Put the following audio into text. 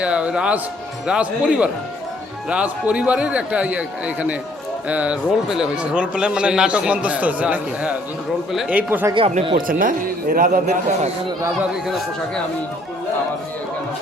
রাজ পরিবারের একটা এখানে রোল প্লে হয়েছে। রোল প্লে মানে নাটক মঞ্চস্থ হয়েছে নাকি? হ্যাঁ, রোল প্লে। এই পোশাকে আপনি পড়ছেন না? এই রাজাদের পোশাক। রাজার এখানে পোশাকে আমি আমার এখানে।